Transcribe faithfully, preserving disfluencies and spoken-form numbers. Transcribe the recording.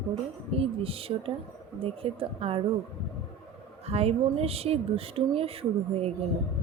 করে এই দৃশ্যটা দেখে তো আরও ভাই বোনের সেই দুষ্টুমিও শুরু হয়ে গেল।